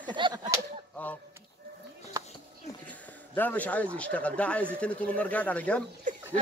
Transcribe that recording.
اهو ده مش عايز يشتغل، ده عايز يتني طول النهار قاعد على جنب.